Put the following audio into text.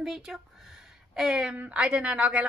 Video. Ej, den er nok allerede.